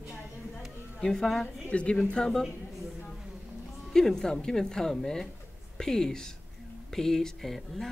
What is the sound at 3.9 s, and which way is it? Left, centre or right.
Speech, centre.